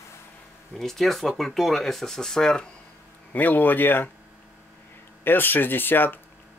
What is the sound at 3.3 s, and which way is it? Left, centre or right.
Speech, left.